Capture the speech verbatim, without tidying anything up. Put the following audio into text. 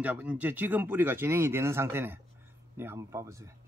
이제 지금 뿌리가 진행이 되는 상태네. 예, 한번 봐보세요.